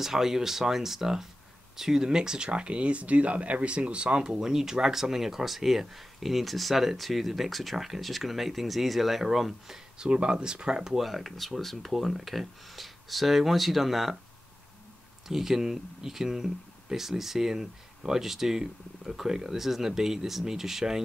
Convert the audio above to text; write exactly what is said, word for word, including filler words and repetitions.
Is how you assign stuff to the mixer track, and you need to do that with every single sample. When you drag something across here, you need to set it to the mixer track, and it's just gonna make things easier later on. It's all about this prep work. That's what's important, okay? So once you've done that, you can you can basically see, and if I just do a quick, this isn't a beat, this is me just showing.